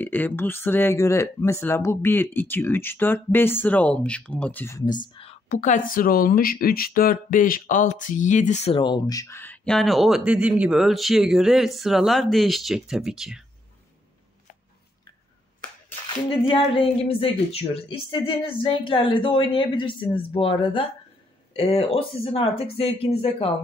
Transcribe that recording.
Bu sıraya göre mesela bu 1, 2, 3, 4, 5 sıra olmuş bu motifimiz. Bu kaç sıra olmuş? 3, 4, 5, 6, 7 sıra olmuş. Yani o dediğim gibi ölçüye göre sıralar değişecek tabii ki. Şimdi diğer rengimize geçiyoruz. İstediğiniz renklerle de oynayabilirsiniz bu arada. O sizin artık zevkinize kalmış.